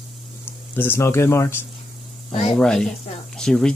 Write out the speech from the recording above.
Does it smell good, Marks? Alrighty. Here we